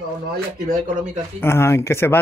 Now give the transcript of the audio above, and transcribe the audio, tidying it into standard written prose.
No hay actividad económica aquí. Ajá, ¿en qué se basa?